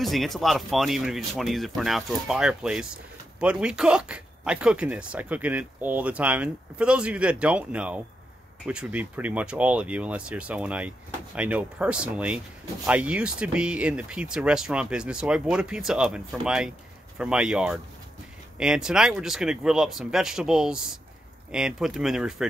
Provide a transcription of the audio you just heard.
It's a lot of fun, even if you just want to use it for an outdoor fireplace. But we cook. I cook in this. I cook in it all the time. And for those of you that don't know, which would be pretty much all of you, unless you're someone I know personally, I used to be in the pizza restaurant business, so I bought a pizza oven for my yard. And tonight we're just going to grill up some vegetables and put them in the refrigerator.